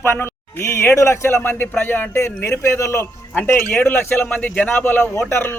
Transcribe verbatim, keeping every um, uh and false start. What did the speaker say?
పన్నులు ఈ ఏడు లక్షల మంది ప్రజ అంటే నిరుపేదల్లో, అంటే ఏడు లక్షల మంది జనాభాలో ఓటర్లు.